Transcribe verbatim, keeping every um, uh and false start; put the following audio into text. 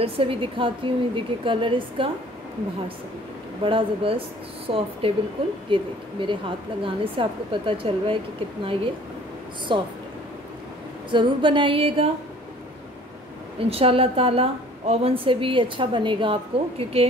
से भी दिखाती हूँ। ये देखिए कलर इसका, बाहर से भी देखिए बड़ा ज़बरदस्त सॉफ्ट है बिल्कुल। ये देखिए मेरे हाथ लगाने से आपको पता चल रहा है कि कितना ये सॉफ्ट है। ज़रूर बनाइएगा, इंशाअल्लाह ताला ओवन से भी अच्छा बनेगा आपको, क्योंकि।